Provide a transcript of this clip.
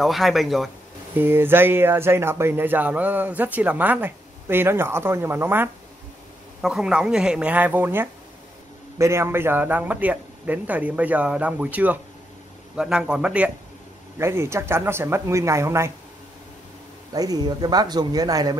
Hai bình rồi. Thì dây nạp bình bây giờ nó rất chi là mát này. Tuy nó nhỏ thôi nhưng mà nó mát, nó không nóng như hệ 12V nhé. Bên em bây giờ đang mất điện, đến thời điểm bây giờ đang buổi trưa vẫn đang còn mất điện. Đấy thì chắc chắn nó sẽ mất nguyên ngày hôm nay. Đấy thì cái bác dùng như thế này là.